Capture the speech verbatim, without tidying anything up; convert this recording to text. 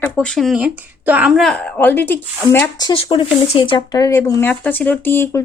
একটা কোশ্চেন নিয়ে। তো আমরা অলরেডি ম্যাথ শেষ করে ফেলেছি এই চ্যাপ্টারের এবং ম্যাথটা ছিল টি ইকুয়াল।